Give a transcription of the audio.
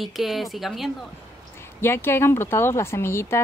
Y que sigan viendo. Ya que hayan brotado las semillitas,